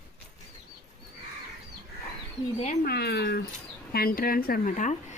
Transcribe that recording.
ఇదే మా ఎంట్రన్స్ అనమాట.